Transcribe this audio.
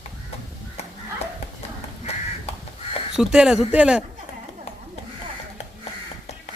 சுத்தேல சுத்தேல.